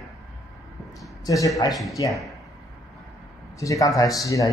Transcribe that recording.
这是排水件，就是刚才吸了。